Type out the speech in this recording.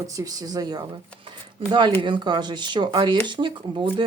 Ці всі заяви. Далі він каже, що Орешник буде.